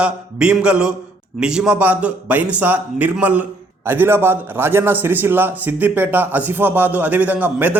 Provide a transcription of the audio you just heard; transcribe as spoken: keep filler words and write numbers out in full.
భీమ్గల్, నిజామాబాద్, భైంసా, నిర్మల్, ఆదిలాబాద్, రాజన్న సిరిసిల్ల, సిద్దిపేట, ఆసిఫాబాద్, అదేవిధంగా మెదక్.